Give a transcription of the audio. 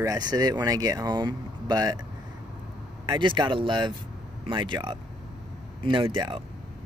Rest of it when I get home, but I just gotta love my job, no doubt.